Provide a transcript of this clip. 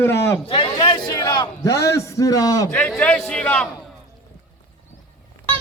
Sriram. జై జై శ్రీరామ్. జై శ్రీరామ్. జై జై శ్రీరామ్.